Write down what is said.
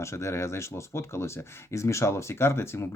Наше ДРГ зайшло, сфоткалося і змішало всі карти цим.